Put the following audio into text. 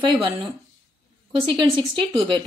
5 1, cosecant 60 2 by 2.